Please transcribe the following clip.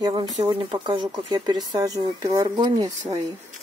Я вам сегодня покажу, как я пересаживаю пеларгонии свои.